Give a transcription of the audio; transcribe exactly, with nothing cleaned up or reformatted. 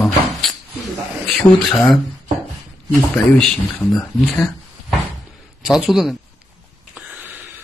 Q 弹，又白又心疼的，你看咋做的呢？